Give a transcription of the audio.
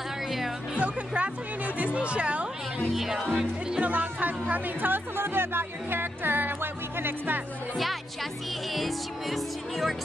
How are you? So congrats on your new Disney show. Thank you. It's been a long time coming. Tell us a little bit about your character and what we can expect. Yeah, Jessie she moves to New York.